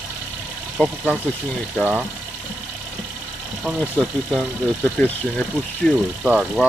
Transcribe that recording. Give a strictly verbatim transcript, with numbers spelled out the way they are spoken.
Po płukance silnika, no niestety ten, te pierścienie puściły. Tak,